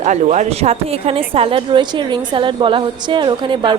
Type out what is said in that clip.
আলু। আর সাথে এখানে স্যালাড রয়েছে, রিং স্যালাড বলা হচ্ছে। আর ওখানে।